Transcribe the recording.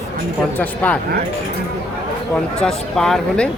50 পার, 50 পার হলে।